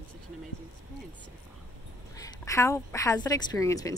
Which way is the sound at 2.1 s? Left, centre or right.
Centre.